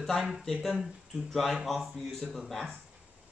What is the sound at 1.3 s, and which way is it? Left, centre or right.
Speech, centre.